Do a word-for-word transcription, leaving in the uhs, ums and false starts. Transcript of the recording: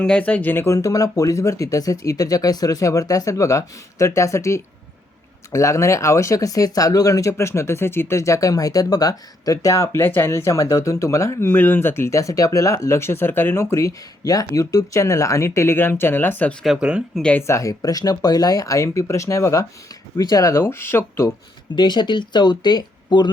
घ्यायचा आहे, जेणेकरून तुम्हाला पोलीस भरती तसेच इतर ज्या काही सर्वसेवा भरती असतात बघा, तर त्यासाठी लागणारे आवश्यक असे चालू घडामोडीचे प्रश्न तसेच इतर ज्या काही माहिती आहेत बघा, तर त्या आपल्या चॅनलच्या माध्यमातून तुम्हाला मिळून जातील. त्यासाठी आपल्याला लक्ष सरकारी नोकरी या यूट्यूब चॅनलला आणि टेलिग्राम चॅनलला सबस्क्राईब करून घ्यायचा आहे. प्रश्न पहिला आहे, I am P प्रश्न आहे बघा, विचारला जाऊ शकतो. देशातील चौथे पूर्ण.